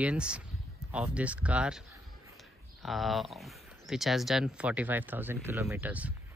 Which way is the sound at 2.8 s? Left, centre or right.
Centre.